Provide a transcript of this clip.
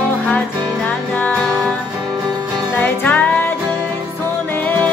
하진 않아. 나의 작은 손에.